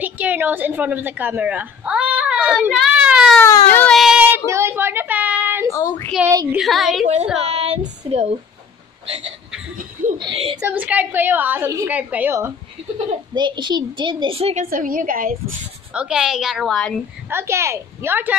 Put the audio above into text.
Pick your nose in front of the camera. Oh, no! Do it! Do it for the fans! Okay, guys. Do it for the fans. Go. Subscribe kayo ah. Subscribe kayo. She did this because of you guys. Okay, I got one. Okay, your turn.